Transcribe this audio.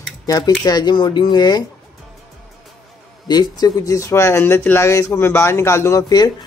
यहाँ पे charging modding है, देख सकते हो कुछ इस प्रकार अंदर चला गया। इसको मैं बाहर निकाल दूंगा फिर।